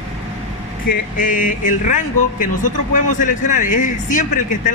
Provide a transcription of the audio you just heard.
Que el rango que nosotros podemos seleccionar es siempre el que está en